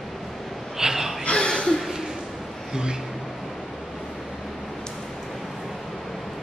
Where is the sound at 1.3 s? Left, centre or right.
Centre.